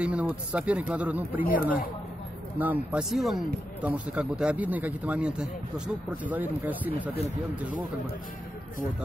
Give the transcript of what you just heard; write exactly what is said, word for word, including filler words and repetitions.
Именно вот соперник, который, ну, примерно нам по силам, потому что как бы то обидные какие-то моменты. Потому что, ну, против заведомо, конечно, сильный соперник явно тяжело, как бы. Вот.